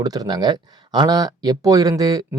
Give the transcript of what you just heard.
கொடுத்துருந்தாங்க. ஆனால் எப்போ இருந்து?